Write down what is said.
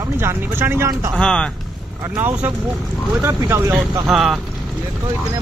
अपनी जान नहीं बचानी जानता। हाँ। और ना उसे वो इतना पिटा हुआ होता। हाँ। ये तो इतने।